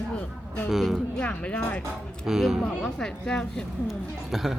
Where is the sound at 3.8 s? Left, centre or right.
Centre.